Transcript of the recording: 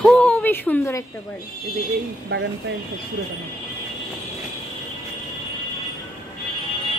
খুবই সুন্দর একটা বাড়ি। এই বাগানটা পুরোটা।